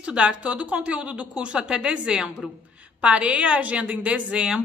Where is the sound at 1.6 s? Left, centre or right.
Right.